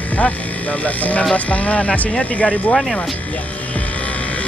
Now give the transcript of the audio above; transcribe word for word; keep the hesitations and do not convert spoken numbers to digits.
Hah? sembilan belas setengah. Nasinya tiga ribuan ya, Mas? Iya.